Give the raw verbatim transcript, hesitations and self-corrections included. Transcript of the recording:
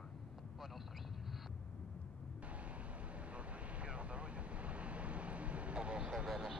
Понял, сто шестьдесят три. Первый, второй идет.